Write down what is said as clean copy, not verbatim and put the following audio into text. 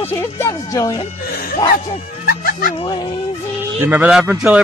She's next, Julian. Patrick Swayze. You remember that from Trailer